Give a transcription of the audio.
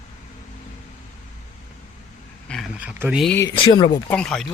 นะครับ ตัวนี้เชื่อมระบบกล้องถอยด้วย